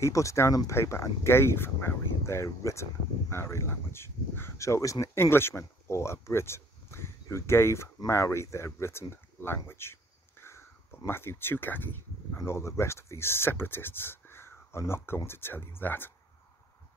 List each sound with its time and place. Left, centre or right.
0.0 s speech: left
9.7 s a sound: left
11.1 s speech: left
12.4 s speech: left